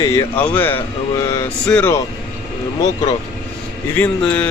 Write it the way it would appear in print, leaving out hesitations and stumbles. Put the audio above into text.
Але сиро, мокро, і він.